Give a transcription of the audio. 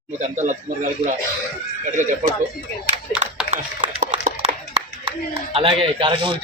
శ్రీమతి అంతా లక్ష్మణ్ గారు కూడా గట్టిగా చెప్పట్లు. అలాగే ఈ కార్యక్రమం.